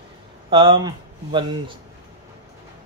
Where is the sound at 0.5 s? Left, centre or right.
Centre.